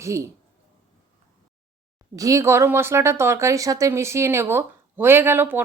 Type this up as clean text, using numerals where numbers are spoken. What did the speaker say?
ঘি। ঘি গরম মশলাটা তরকারির সাথে মিশিয়ে নেব। হয়ে গেল।